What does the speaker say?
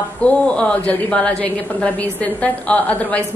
आपको जल्दी बाल आ जाएंगे 15-20 दिन तक, अदरवाइज।